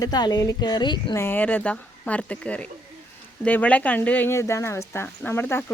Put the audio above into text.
തലയിൽ കയറി നേരെ ഇതാ മരത്തിൽ കയറി. ഇത് ഇവളെ കണ്ടു കഴിഞ്ഞാൽ ഇതാണ് അവസ്ഥ. നമ്മുടെ.